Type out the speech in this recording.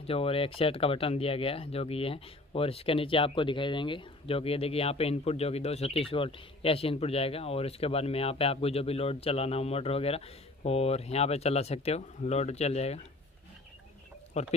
जो और एक सेट का बटन दिया गया है जो कि ये है। और इसके नीचे आपको दिखाई देंगे जो कि ये देखिए यहाँ पे इनपुट जो कि 230 वोल्ट ऐसे इनपुट जाएगा। और इसके बाद में यहाँ पे आपको जो भी लोड चलाना हो मोटर वगैरह और यहाँ पे चला सकते हो, लोड चल जाएगा। और।